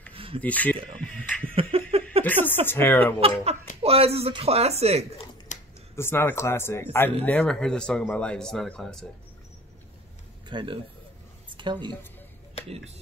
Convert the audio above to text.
These shoes. This is terrible. Why is this a classic? It's not a classic. I've never heard this song in my life. It's not a classic. Kind of. It's Kelly. Shoes.